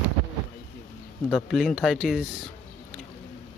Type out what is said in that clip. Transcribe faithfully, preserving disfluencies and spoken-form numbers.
The plinth height is.